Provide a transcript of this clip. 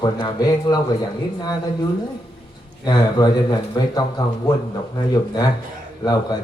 คนน้ำเองเราก็อย่างเห็นหน้ากันอยู่เลย นะเพราะฉะนั้นไม่ต้องกังวลหรอกนะโยมนะเราก็